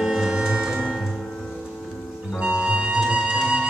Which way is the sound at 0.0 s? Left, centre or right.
Centre.